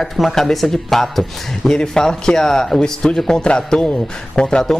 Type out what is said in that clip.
Com uma cabeça de pato. E ele fala que o estúdio contratou um